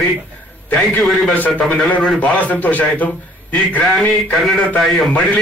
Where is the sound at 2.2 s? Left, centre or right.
Left.